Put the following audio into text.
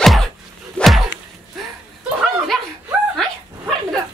तू हार लेबे? हैं, हार लेबे।